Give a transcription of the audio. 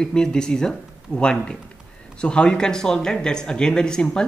It means this is a one tailed. So how you can solve that? That's again very simple.